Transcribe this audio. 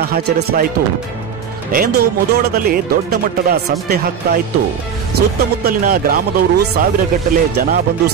ಆಚರಿಸಲಾಯಿತು. ಎಂದು ಮುಧೋಳದಲ್ಲಿ ದೊಡ್ಡ ಮಟ್ಟದ ಸಂತೆ ಹಾಕ್ತಾ ಇತ್ತು. ಸುತ್ತಮುತ್ತಲಿನ ಗ್ರಾಮದವರು ಸಾವಿರಗಟ್ಟಲೆ ಜನ ಬಂದು.